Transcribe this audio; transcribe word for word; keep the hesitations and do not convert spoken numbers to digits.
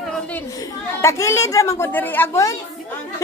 Tagilid ra man ko diri agod.